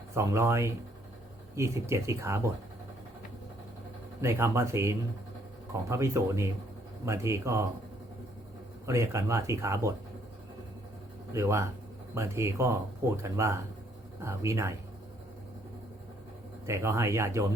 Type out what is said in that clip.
227 สิกขาบท ในคำว่าศีล ของพระภิกษุนี้บางทีก็ เรียกกันว่าสิกขาบท หรือว่าบางทีก็พูดกันว่า วินัย แต่ก็ให้ญาติโยม